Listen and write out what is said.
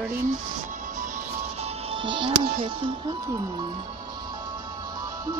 We are catching Pokemon.